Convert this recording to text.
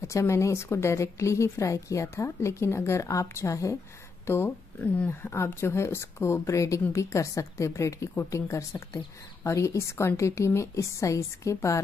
अच्छा, मैंने इसको डायरेक्टली ही फ्राई किया था, लेकिन अगर आप चाहे तो आप जो है उसको ब्रेडिंग भी कर सकते, ब्रेड की कोटिंग कर सकते। और ये इस क्वांटिटी में इस साइज़ के 12